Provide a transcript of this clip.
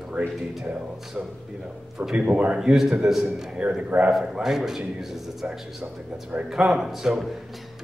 Great detail. So, you know, for people who aren't used to this and hear the graphic language he uses, it's actually something that's very common. So,